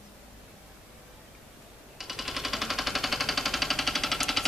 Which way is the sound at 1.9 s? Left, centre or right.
Centre.